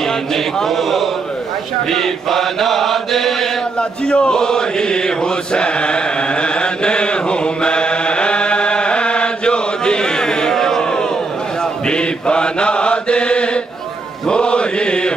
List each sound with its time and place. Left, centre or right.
0.0 s mantra: centre
4.0 s chant: left
4.4 s chant: left
10.8 s crowd: left
11.9 s mantra: left